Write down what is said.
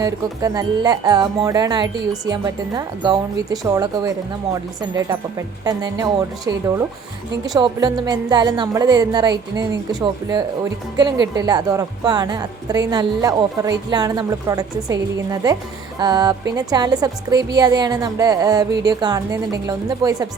അവർക്കൊക്കെ നല്ല മോഡേൺ ആയിട്ട് യൂസ് ചെയ്യാൻ പറ്റുന്ന ഗൗൺ വിത്ത് ഷോളൊക്കെ വരുന്ന മോഡൽസ് ഉണ്ട് കേട്ടോ. അപ്പോൾ പെട്ടെന്ന് തന്നെ ഓർഡർ ചെയ്തോളൂ. നിങ്ങൾക്ക് ഷോപ്പിലൊന്നും എന്തായാലും നമ്മൾ തരുന്ന റേറ്റിന് നിങ്ങൾക്ക് ഷോപ്പിൽ ഒരിക്കലും കിട്ടില്ല, അത് ഉറപ്പാണ്. അത്രയും നല്ല ഓഫർ റേറ്റിലാണ് നമ്മൾ പ്രൊഡക്ട്സ് സെയിൽ ചെയ്യുന്നത്. പിന്നെ ചാനൽ സബ്സ്ക്രൈബ് ചെയ്യാതെയാണ് നമ്മുടെ വീഡിയോ കാണുന്നതെന്നുണ്ടെങ്കിൽ ഒന്ന് പോയി സബ്സ്ക്രൈബ്.